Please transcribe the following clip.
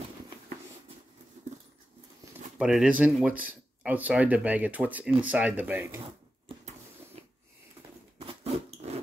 But it isn't what's outside the bag, it's what's inside the bag.